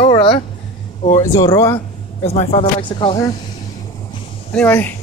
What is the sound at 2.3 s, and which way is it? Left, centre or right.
Speech, left.